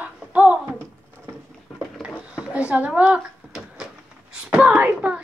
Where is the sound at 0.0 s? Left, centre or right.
Right.